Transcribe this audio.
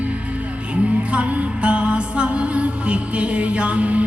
ติฏฐันตา สันติเก ยัง